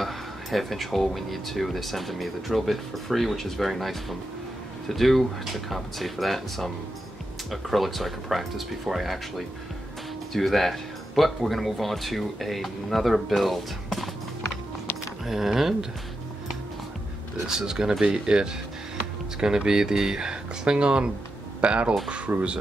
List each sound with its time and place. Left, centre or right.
0.0 s speech: centre
10.3 s speech: centre
15.2 s speech: centre
17.5 s speech: centre; by 21.9 s right
22.3 s speech: right